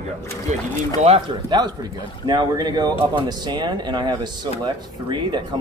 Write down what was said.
Good, you didn't even go after it. That was pretty good. Now we're gonna go up on the sand, and I have a select 3 that come